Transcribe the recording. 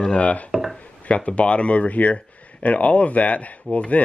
And got the bottom over here, and all of that will then